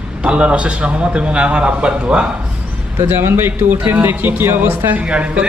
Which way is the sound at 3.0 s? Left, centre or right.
Right.